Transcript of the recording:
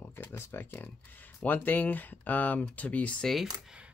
We'll get this back in. One thing to be safe,